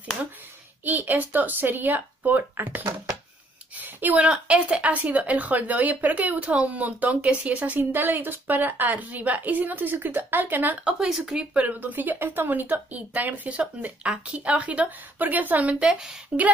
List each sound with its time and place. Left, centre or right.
0.8 s a woman's voice: right
7.9 s a woman's voice: right
10.8 s speech: centre
11.5 s speech: right